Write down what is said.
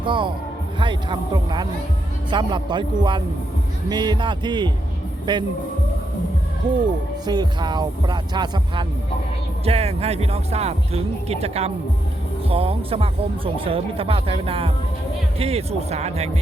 ก็ให้ทำตรงนั้นสำหรับต่อยกวนมีหน้าที่เป็น ผู้สื่อข่าวประชาสัมพันธ์ แจ้งให้พี่น้องทราบถึงกิจกรรมของสมาคมส่งเสริมมิตรภาพไทยเวียดนาม ที่สุสานแห่งนี้